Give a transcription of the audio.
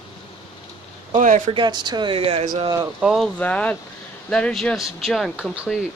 Oh, I forgot to tell you guys, all that is just junk, complete.